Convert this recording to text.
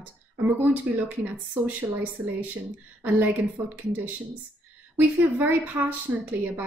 And we're going to be looking at social isolation and leg and foot conditions. We feel very passionately about